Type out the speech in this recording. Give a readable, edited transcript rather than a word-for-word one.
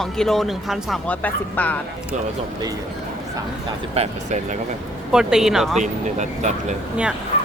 2 กิโล 1,380 บาท ส่วนผสมดี38%แล้วก็แบบ โปรตีนเหรอ โปรตีนเนี่ยจัดๆเลย เนี่ย